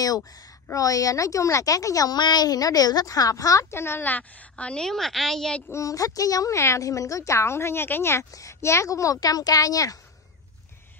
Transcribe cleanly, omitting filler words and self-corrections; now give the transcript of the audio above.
Rồi nói chung là các cái dòng mai thì nó đều thích hợp hết, cho nên là nếu mà ai thích cái giống nào thì mình cứ chọn thôi nha cả nhà. Giá cũng 100k nha.